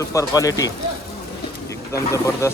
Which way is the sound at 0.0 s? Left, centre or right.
Centre.